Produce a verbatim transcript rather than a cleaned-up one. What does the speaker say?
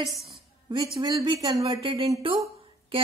Which will be converted into.